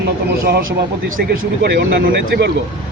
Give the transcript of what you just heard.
অন্যতম সহসভাপতি থেকে শুরু করে অন্যান্য নেতৃবর্গ।